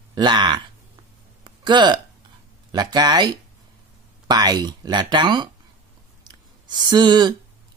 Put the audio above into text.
Là, cơ là cái, bài là trắng, sư.